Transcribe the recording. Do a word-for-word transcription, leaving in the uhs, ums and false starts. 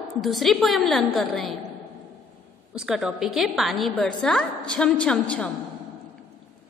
दूसरी poem learn कर रहे हैं। उसका टॉपिक है पानी बरसा छम छम छम।